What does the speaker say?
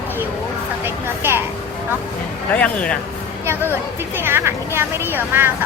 กิวสเต็กเนื้อแกะเนาะ แล้วอย่างอื่นอ่ะ อย่างอื่นจริงๆอาหารที่เนี่ยไม่ได้เยอะมากแต่